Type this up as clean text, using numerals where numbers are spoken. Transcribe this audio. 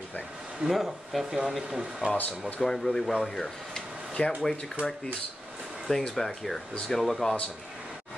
Anything? No, don't feel anything. Awesome. Well, it's going really well here. Can't wait to correct these things back here. This is going to look awesome.